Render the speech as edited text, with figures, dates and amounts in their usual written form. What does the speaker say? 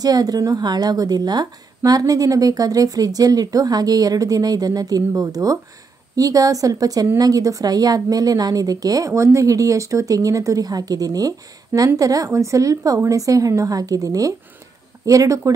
ಆದ್ರೂ ಹಾಳಾಗೋದಿಲ್ಲ. ಮಾರನೇ ದಿನ ಬೇಕಾದರೆ ಫ್ರಿಜ್ಜಲ್ಲಿಟ್ಟು ಹಾಗೆ 2 ದಿನ ಇದನ್ನು ತಿನ್ಬೋದು. ಈಗ ಸ್ವಲ್ಪ ಚೆನ್ನಾಗಿ ಇದು ಫ್ರೈ ಆದಮೇಲೆ ನಾನು ಇದಕ್ಕೆ ಒಂದು ಹಿಡಿಯಷ್ಟು ತೆಂಗಿನ ತುರಿ ಹಾಕಿದ್ದೀನಿ. ನಂತರ ಒಂದು ಸ್ವಲ್ಪ ಹುಣಸೆ ಹಣ್ಣು ಹಾಕಿದ್ದೀನಿ. ಎರಡು ಕೂಡ.